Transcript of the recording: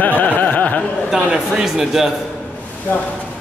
Down there freezing to death. Yeah.